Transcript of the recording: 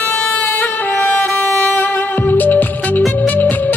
(no speech)